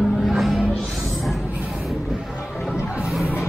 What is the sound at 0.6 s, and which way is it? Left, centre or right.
Music, left.